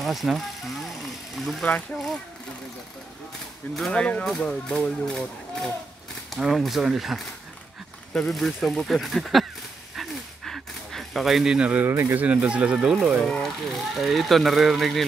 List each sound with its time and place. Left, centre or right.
0.0 s vehicle: centre
1.3 s speech: centre
3.9 s speech: centre
9.9 s a sound: centre
11.8 s speech: right
12.2 s speech: centre